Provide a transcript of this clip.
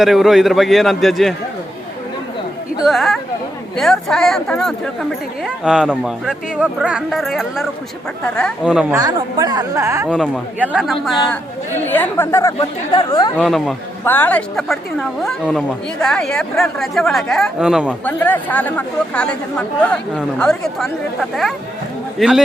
ಇವರು ಇದ್ರ ಬಗ್ಗೆ ಏನಂತ ಅಜ್ಜಿ? ಇದು ದೇವ್ರ ಸಹಾಯ ಅಂತ ನಾವು ತಿಳ್ಕೊಂಡ್ಬಿಟ್ಟಿವಿ. ಹಾನಮ್ಮ. ಪ್ರತಿ ಒಬ್ರು ಅಂದರು ಎಲ್ಲರೂ ಖುಷಿ ಪಡ್ತಾರ. ಹ್ಞೂನಮ್ಮ. ನಾನು ಒಬ್ಬಳೇ ಅಲ್ಲ. ಹ್ಞೂನಮ್ಮ. ಎಲ್ಲ ನಮ್ಮ ಇಲ್ಲಿ ಏನ್ ಬಂದಾರ ಗೊತ್ತಿದ್ದಾರು. ಹ್ಞೂನಮ್ಮ. ಬಹಳ ಇಷ್ಟಪಡ್ತೀವಿ ನಾವು. ಹ್ಞೂನಮ್ಮ. ಈಗ ಏಪ್ರಿಲ್ ರಜೆ ಒಳಗ ಹ್ಞೂನಮ್ಮ. ಬಂದ್ರೆ ಶಾಲೆ ಮಕ್ಕಳು, ಕಾಲೇಜಿನ ಮಕ್ಕಳು, ಅವ್ರಿಗೆ ತೊಂದ್ರೆ ಇರ್ತತೆ. ಇಲ್ಲಿ.